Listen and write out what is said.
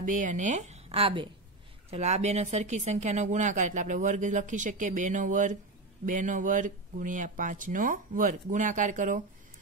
બે અને આ બે. ચલો, આ બેનો સરખી સંખ્યાનો ગુણાકાર એટલે આપણે વર્ગ લખી શકીએ. બેનો વર્ગ, બેનો વર્ગ ગુણ્યા પાંચનો વર્ગ. ગુણાકાર કરો.